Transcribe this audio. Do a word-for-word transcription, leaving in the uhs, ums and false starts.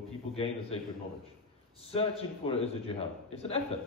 People gain the sacred knowledge. Searching for it is a jihad. It's an effort.